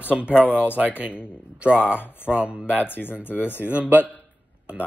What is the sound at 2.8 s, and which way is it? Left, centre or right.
Speech, left.